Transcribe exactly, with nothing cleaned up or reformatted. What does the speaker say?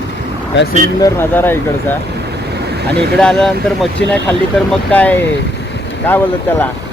काय सुंदर नजारा आहे इकडचा. आणि इकडे आल्यानंतर मच्छी नाही खाल्ली तर मग काय काय बोलतात त्याला.